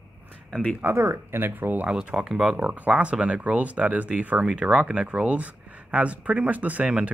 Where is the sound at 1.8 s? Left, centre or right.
Right.